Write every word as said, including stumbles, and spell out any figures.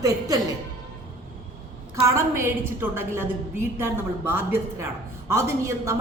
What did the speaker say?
തെറ്റല്ലേ? കടം മേടിച്ചിട്ടുണ്ടെങ്കിൽ അത് വീട്ടാൻ നമ്മൾ ബാധ്യസ്ഥരാണ്. അതിന് നമ്മൾ.